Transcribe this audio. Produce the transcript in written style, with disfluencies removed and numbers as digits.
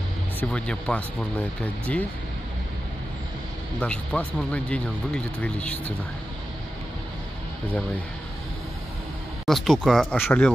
Сегодня пасмурный опять день. Даже в пасмурный день он выглядит величественно. Друзья мои. Настолько ошалел.